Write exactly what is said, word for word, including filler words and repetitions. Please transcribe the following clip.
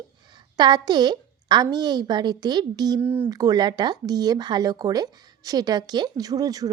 তাতে আমি এইবারেতে ডিম গোলাটা দিয়ে ভালো করে সেটাকে ঝুরো ঝুরো।